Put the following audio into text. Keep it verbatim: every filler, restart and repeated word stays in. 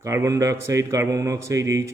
Carbon dioxide, carbon monoxide, H.